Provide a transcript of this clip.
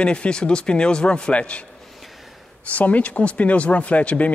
Benefício dos pneus Runflat. Somente com os pneus Runflat